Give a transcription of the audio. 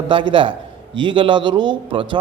ಈಗಲಾದರೂ ಪ್ರಚಾರ.